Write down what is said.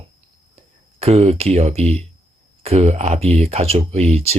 그 기업이 그 아비 가족의